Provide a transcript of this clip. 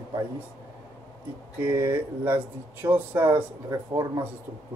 País y que las dichosas reformas estructurales.